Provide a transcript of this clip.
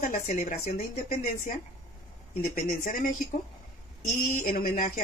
La celebración de Independencia de México, y en homenaje.